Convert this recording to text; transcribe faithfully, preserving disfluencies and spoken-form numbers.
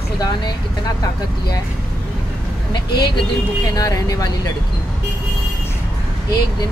खुदा ने इतना ताकत दिया है, मैं एक दिन भूखे ना रहने वाली लड़की हूँ, एक दिन।